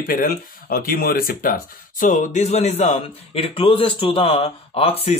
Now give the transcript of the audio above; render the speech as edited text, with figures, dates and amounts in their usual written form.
Peripheral chemoreceptors. So this one is the, it closes to the oxygen.